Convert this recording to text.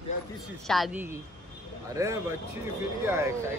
क्या, किस चीज? शादी की। अरे बच्ची, फिर क्या है?